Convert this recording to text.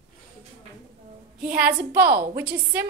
He has a bow, which is similar.